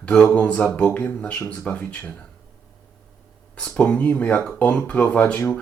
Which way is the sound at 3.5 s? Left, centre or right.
Centre.